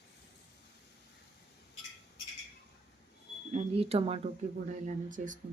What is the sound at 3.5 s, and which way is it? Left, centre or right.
Speech, right.